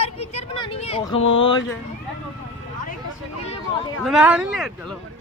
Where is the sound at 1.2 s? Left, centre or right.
Left.